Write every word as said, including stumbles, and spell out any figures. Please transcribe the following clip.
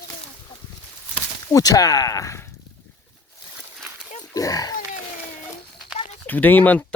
우차! 두 댕이만.